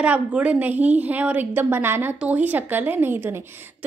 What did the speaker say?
आप गुड़ नहीं है और एकदम बनाना तो ही शक्कर लें, नहीं तो नहीं। तो।